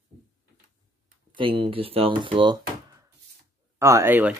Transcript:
Thing just fell on the floor. Alright, anyway.